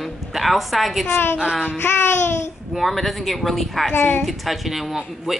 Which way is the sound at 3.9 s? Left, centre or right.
Left.